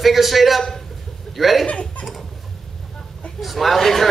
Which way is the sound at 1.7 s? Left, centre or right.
Left.